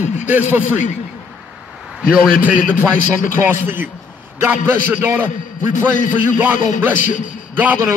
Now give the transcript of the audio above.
It's for free. He already paid the price on the cross for you. God bless your daughter. We praying for you. God gonna bless you. God gonna